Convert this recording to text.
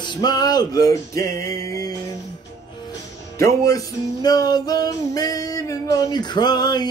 Smile again. Don't waste another minute on your crying.